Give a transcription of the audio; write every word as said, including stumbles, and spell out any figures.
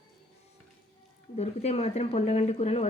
దొరికితే మాత్రం పొన్నగంటి కూరను.